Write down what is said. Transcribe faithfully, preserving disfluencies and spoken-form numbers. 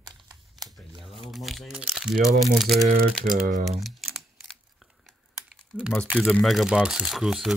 The yellow mosaic? The yellow mosaic. Uh, it must be the Mega Box exclusive.